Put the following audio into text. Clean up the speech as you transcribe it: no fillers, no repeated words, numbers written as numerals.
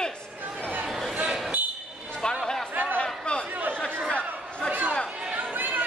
Spiral half, run. Stretch her out, stretch her out.